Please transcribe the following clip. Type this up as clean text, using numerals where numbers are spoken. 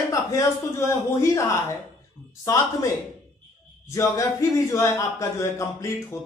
Affairs तो जो है हो ही रहा है, साथ में ज्योग्राफी भी जो है आपका जो है कंप्लीट होता।